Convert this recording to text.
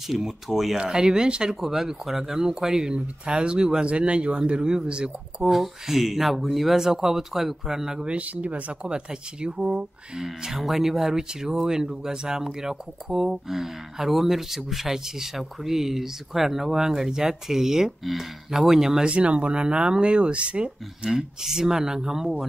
Ukiri mutoya. Hari benshi ariko babikoraga, nuko ari ibintu bitazwi. Ubanza ari nanjye wa mbere ubivuze, kuko ntabwo nibaza ko abo twabikoranaga benshi ndibaza ko batakiriho, cyangwa niba hari ukiriho wenda ubwo azambwira, kuko hari uwo mperutse gushakisha kuri izi koranabuhanga ryateye, nabonye amazina mbona namwe yose, Kizimana nkamubona.